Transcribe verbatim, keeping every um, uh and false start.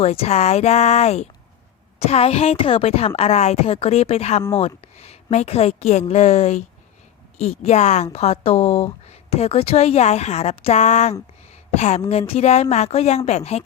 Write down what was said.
วยใช้ได้ ใช้ให้เธอไปทำอะไรเธอก็รีบไปทำหมด ไม่เคยเกี่ยงเลย อีกอย่างพอโต เธอก็ช่วยยายหารับจ้าง แถมเงินที่ได้มาก็ยังแบ่งให้